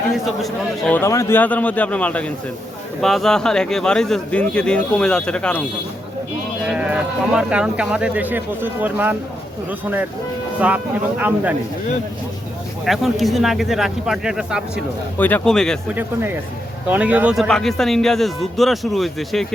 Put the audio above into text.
কিনছি 2450। ও, তার মানে 2000-এর মধ্যে আপনি মালটা কিনছেন। বাজার একেবারেই যে দিনকে দিন কমে যাচ্ছে, এটা কারণ কি? কমার কারণ কি, আমাদের দেশে প্রচুর পরিমাণ রসুনের চাপ এবং আমদানি। এখন কিছুদিন আগে যে রাখি পাটির একটা চাপ ছিল, ওইটা কমে গেছে। ওইটা কমে গেছে। তো অনেকে বলছে পাকিস্তান ইন্ডিয়া যে যুদ্ধটা শুরু হয়েছে সেই।